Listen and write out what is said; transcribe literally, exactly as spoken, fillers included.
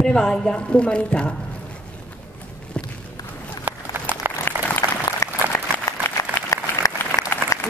Prevalga l'umanità.